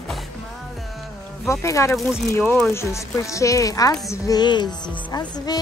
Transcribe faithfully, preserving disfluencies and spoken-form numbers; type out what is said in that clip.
Vou pegar alguns miojos, porque às vezes, às vezes...